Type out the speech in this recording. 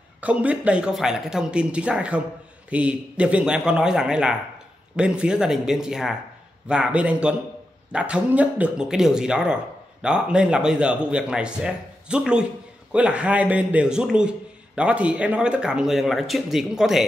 Không biết đây có phải là cái thông tin chính xác hay không. Thì điệp viên của em có nói rằng hay là bên phía gia đình bên chị Hà và bên anh Tuấn đã thống nhất được một cái điều gì đó rồi. Đó, nên là bây giờ vụ việc này sẽ rút lui, có nghĩa là hai bên đều rút lui. Đó thì em nói với tất cả mọi người rằng là cái chuyện gì cũng có thể.